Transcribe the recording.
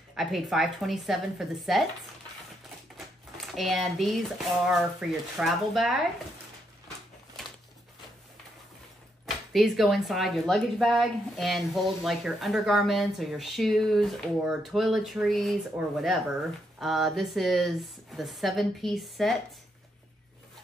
I paid $5.27 for the set. And these are for your travel bag. These go inside your luggage bag and hold like your undergarments or your shoes or toiletries or whatever. This is the 7-piece set.